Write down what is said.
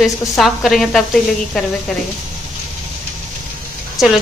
तो इसको साफ करेंगे तब तो ये लोग ये करवे करेंगे। चलो।